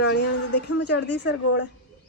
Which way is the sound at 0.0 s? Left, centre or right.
Left.